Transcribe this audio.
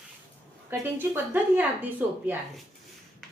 कटिंगची पद्धत ही अगदी सोपी आहे.